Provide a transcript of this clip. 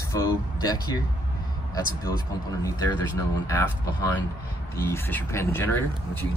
Faux deck here. That's a bilge pump underneath there. There's no one aft behind the Fisher Panda generator, which you can